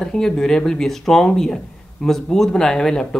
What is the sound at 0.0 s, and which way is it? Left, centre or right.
Speech, centre.